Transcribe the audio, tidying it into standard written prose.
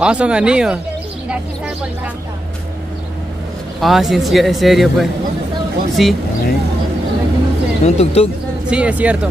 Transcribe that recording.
Ah, son anillos. Mira, aquí está el volcán. Ah, sí, en serio, pues. Sí. Un tuk-tuk. Sí, es cierto.